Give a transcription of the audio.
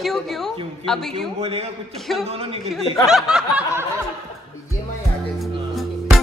क्यों क्यों अभी क्यों बोलेगा कुछ? चप्पल दोनों निकलती है। BGMI आ जाए।